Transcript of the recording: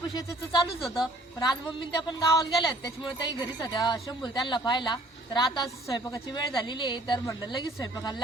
शेताचं चालूच होतं, पण आज मम्मी त्या पण गावाला गेल्यात, त्याच्यामुळे त्याही घरीच होत्या शंभूल त्यांना पाहायला. तर आता स्वयंपाकाची वेळ झालेली आहे, तर म्हणलं लगेच स्वयंपाकाला.